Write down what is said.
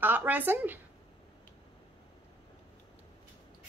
Art resin.